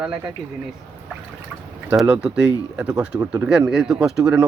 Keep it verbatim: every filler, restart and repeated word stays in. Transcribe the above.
পড়ালেখা কি জিনিস? তাহলে অন্তত এই এত কষ্ট করতে হতো কেন? এই তো কষ্ট করে।